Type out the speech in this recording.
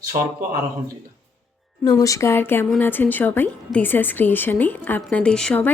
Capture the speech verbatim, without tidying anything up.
সর্প আরোহণ লীলা। নমস্কার, কেমন আছেন সবাই? দিশাস ক্রিয়েশনে আপনাদের সবাই।